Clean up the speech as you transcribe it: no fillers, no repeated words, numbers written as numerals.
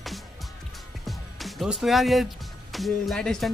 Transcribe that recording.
दोस्तों यार ये लाइट स्टैंड।